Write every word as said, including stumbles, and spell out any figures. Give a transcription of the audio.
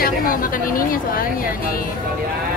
Aku mau makan ininya soalnya nih.